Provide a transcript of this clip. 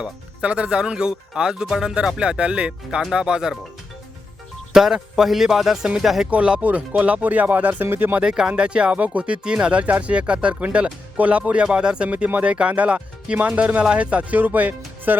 चला तर जाणून घेऊ आज दुपारनंतर आपल्या हातातले कांदा बाजारभाव. तर पहिली बाजार समिती आहे कोल्हापूर. कोल्हापूर या बाजार समितीमध्ये कांद्याची आवक होती 3471 क्विंटल. कोल्हापूर या बाजार समितीमध्ये कांद्याला किमान दर मिळाला आहे 700 रुपये.